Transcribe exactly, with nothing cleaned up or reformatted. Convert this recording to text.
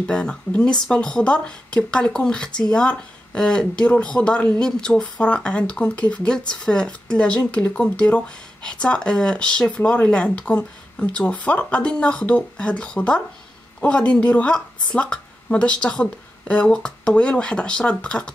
بالنسبة للخضر كيبقى لكم الاختيار، ديروا الخضر اللي متوفرة عندكم كيف قلت في الثلاجة، يمكن لكم ديروا حتى الشيفلور الا عندكم متوفر. غادي ناخذوا هاد الخضر وغادي نديروها تسلق، ما داش تاخذ وقت طويل، واحد عشرة دقائق.